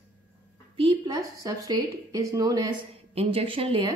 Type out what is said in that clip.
P plus substrate is known as injection layer.